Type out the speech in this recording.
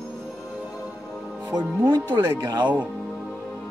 Foi muito legal.